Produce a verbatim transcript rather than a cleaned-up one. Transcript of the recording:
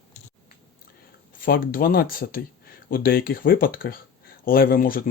Факт дванадцятий. У деяких випадках леви можуть.